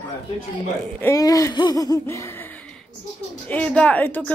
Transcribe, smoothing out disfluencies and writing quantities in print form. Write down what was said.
И да, и тук.